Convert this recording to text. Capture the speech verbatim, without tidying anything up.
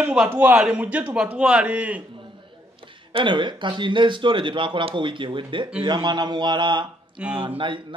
Mubatwale, mujje tubatwale. Anyway, kati ne story gye twakolako wiiki ewedde eya mwana muwala, ah, Nai-.